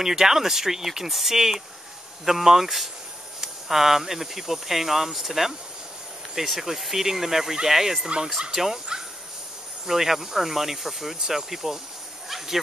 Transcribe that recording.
When you're down on the street, you can see the monks and the people paying alms to them, basically feeding them every day, as the monks don't really have earn money for food, so people give.